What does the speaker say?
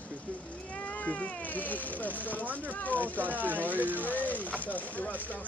Yay! Wonderful. How are you? Great.